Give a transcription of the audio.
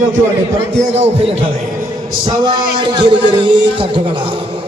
വേണ്ടി പ്രത്യേക ഉപ്പിലിട്ടത് സവാരി ഗിരിഗിരി തട്ടുകട.